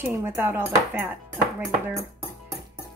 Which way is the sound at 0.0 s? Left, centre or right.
Centre.